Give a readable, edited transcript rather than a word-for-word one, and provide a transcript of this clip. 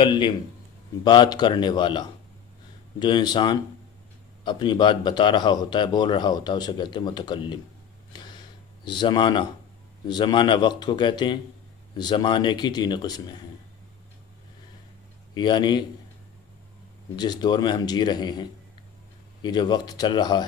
मुतकल्लिम बात करने वाला, जो इंसान अपनी बात बता रहा होता है, बोल रहा होता है, उसे कहते हैं मुतकल्लिम। ज़माना, ज़माना वक्त को कहते हैं। ज़माने की तीन किस्में हैं, यानी जिस दौर में हम जी रहे हैं, ये जो वक्त चल रहा है।